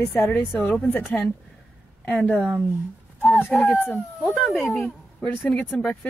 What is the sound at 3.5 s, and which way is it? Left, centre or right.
Speech, left.